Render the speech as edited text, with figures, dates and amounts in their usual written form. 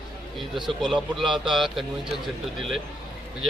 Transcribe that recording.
की जसं कोल्हापूरला आता कन्व्हेन्शन सेंटर दिले, म्हणजे.